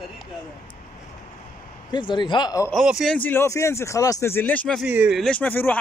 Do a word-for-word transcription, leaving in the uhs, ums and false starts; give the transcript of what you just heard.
كيف طريق؟ ها هو في ينزل، هو في ينزل، خلاص نزل. ليش ما في ليش ما في روح؟